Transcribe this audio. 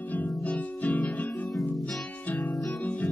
(no speech)